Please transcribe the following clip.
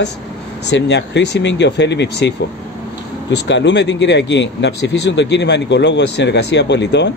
Σε μια χρήσιμη και ωφέλιμη ψήφο. Τους καλούμε την Κυριακή να ψηφίσουν το κίνημα Νικολόγος Συνεργασία Πολιτών.